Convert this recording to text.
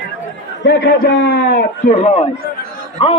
দেখা যাক কি হয়।